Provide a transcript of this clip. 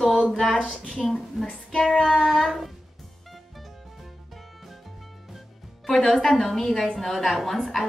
Soulash King Mascara. For those that know me, you guys know that once I